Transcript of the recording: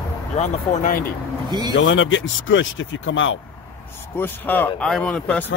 You're on the 490. You'll end up getting squished if you come out. Squish how? I'm on the passenger.